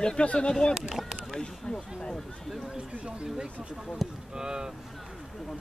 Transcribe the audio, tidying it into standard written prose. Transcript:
Il n'y a personne à droite. Bah, il joue plus en ce moment parce qu'il tout ce que j'ai enduré quand je.